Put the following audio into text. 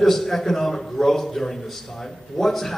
Economic growth during this time. What's